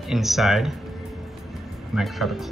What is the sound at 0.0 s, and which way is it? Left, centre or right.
Speech, centre.